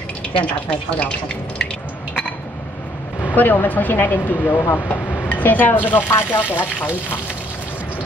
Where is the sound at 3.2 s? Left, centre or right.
Left.